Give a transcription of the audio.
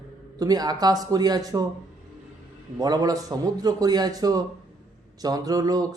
তুমি আকাশ করিয়াছ, বড় বড় সমুদ্র করিয়াছ, চন্দ্রলোক,